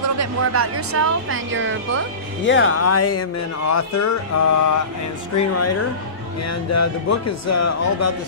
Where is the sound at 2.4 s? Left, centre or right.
Left.